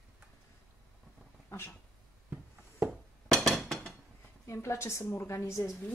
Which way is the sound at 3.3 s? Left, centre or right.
Centre.